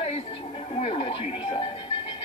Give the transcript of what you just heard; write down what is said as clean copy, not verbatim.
We'll let you decide.